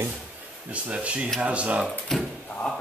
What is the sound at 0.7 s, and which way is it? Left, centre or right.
Speech, right.